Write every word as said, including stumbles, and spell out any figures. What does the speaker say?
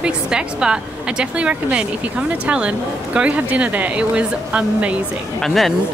Expect, but I definitely recommend if you come to Tallinn, go have dinner there. It was amazing. And then